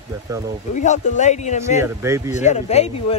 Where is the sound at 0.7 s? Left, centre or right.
Left.